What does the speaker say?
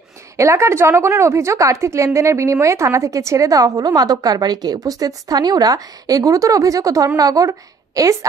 এলাকার জনগণের অভিযোগ, আর্থিক লেনদেনের বিনিময়ে থানা থেকে ছেড়ে দেওয়া হলো মাদক কারবারিকে। উপস্থিত স্থানীয়রা এই গুরুতর অভিযোগ ও ধর্মনগর এস.